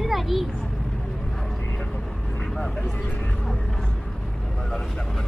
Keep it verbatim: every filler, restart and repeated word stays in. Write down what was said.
De allí.